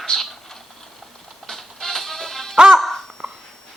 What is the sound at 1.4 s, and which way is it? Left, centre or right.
Music, centre.